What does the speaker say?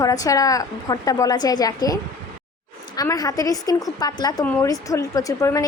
ধরাছাড়া ভর্তা বলা যায় যাকে। আমার হাতের স্কিন খুব পাতলা, তো মরিচ ধরলে প্রচুর পরিমাণে।